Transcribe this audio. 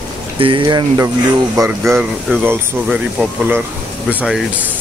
A&W Burger is also very popular besides.